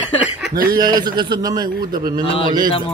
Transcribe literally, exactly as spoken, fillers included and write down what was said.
No diga eso, que eso no me gusta, pues me, me molesta.